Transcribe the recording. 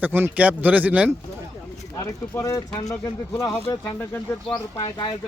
তখন ক্যাপ ধরেছিলেন। আর একটু পরে স্যান্ডো গেঞ্জি খোলা হবে, স্যান্ডো গেঞ্জির পর পায়ে গায়ে।